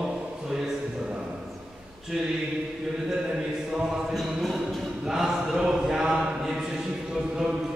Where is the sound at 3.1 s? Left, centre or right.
Centre.